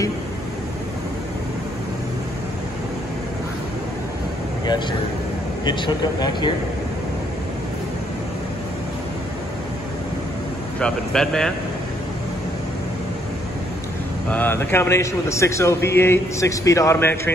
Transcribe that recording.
You got your hitch hookup back here. Dropping bed mat. The combination with the 6.0 V8, 6-speed automatic